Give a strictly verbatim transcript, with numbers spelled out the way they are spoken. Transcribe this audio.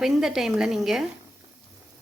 இந்த டைமில் நீங்கள்.